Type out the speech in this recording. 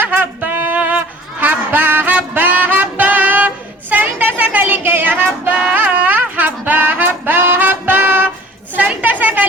ಹಬ್ಬ ಹಬ್ಬ ಹಬ್ಬ ಹಬ್ಬ, ಸಂತಸ ಕಲಿಕೆಯ ಹಬ್ಬ, ಹಬ್ಬ ಹಬ್ಬ ಹಬ್ಬ, ಸಂತಸ.